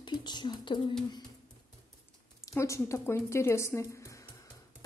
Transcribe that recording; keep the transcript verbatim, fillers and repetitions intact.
Печатаю. Очень такой интересный.